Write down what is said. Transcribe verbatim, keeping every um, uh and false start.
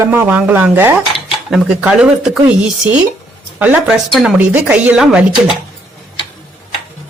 வாங்கலாங்க. நமக்கு கழுவுறதுக்கும் ஈஸி. நல்லா ப்ரெஸ் பண்ண முடியுது, கையெல்லாம் வலிக்கல.